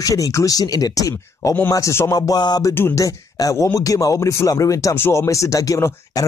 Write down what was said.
Hwɛ ne inclusion in the team, wɔn matches wɔn abɔ abɛdu ndɛ, wɔn game a wɔn ne Fulham rewentam so wɔn asi da game no ɛno.